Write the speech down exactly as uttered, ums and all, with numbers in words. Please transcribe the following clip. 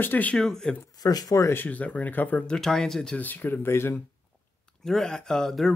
First issue, first four issues that we're gonna cover, they're tie-ins into the Secret Invasion. They're, uh, they're